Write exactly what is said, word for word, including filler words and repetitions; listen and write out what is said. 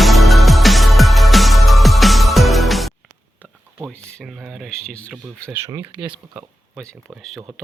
Так, ось нарешті зробив все, що міг для С П К. Ось він повністю готовий.